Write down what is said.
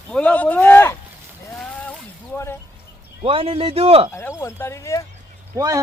બોલો બોલો. હું લીધું અરે? કોઈ નહીં લીધું. અરે હું અંતારી લે. કોઈ.